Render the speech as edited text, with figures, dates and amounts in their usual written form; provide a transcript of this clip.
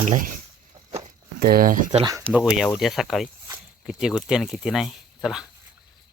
आणलाय. तर चला बघूया उद्या सकाळी किती गुत्ते आणि किती नाही. चला.